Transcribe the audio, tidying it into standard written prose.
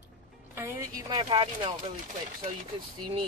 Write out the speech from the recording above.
I need to eat my patty melt really quick so you can see me